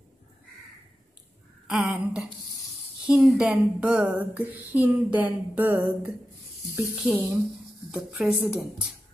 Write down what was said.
And Hindenburg became the president.